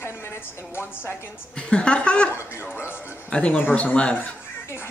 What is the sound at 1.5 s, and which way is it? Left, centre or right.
Speech, centre.